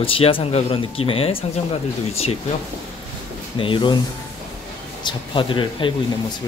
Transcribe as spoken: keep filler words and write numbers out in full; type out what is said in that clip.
지하상가 그런 느낌의 상점가들도 위치해 있고요. 네, 이런 잡화들을 팔고 있는 모습을.